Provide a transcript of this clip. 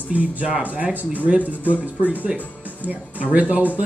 Steve Jobs. I actually read this book. It's pretty thick. Yeah. I read the whole thing.